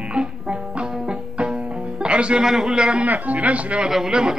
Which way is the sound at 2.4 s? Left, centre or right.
Centre.